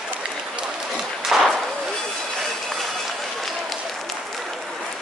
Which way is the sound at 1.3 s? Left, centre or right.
Centre.